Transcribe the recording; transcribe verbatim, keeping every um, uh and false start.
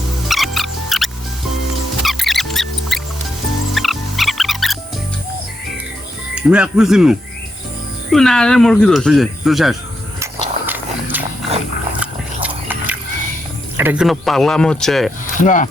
আমি এক পিস নিনু। তুই না রে, মোর কি দোষ? হয়েছে, তোর শেষ। এটা কি কোনো পাগলাম হচ্ছে? না।